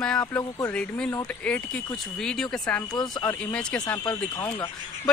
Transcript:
मैं आप लोगों को Redmi Note 8 की कुछ वीडियो के सैम्पल्स और इमेज के सैम्पल दिखाऊंगा।